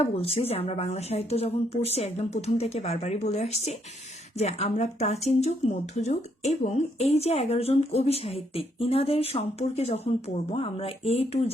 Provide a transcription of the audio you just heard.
বলছি যে আমরা বাংলা সাহিত্য যখন পড়ছি, একদম প্রথম থেকে বারবারই বলে আসছি যে আমরা প্রাচীন যুগ, মধ্যযুগ এবং এই যে 11 জন কবি সাহিত্যিক, ইনাদের সম্পর্কে যখন পড়বো আমরা A to